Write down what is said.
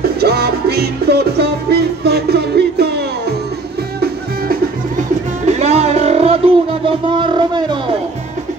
Chapito, Chapito, Chapito. La Raduna de Omar Romero.